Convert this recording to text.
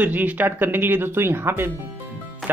Restart करने के लिए दोस्तों यहाँ पे।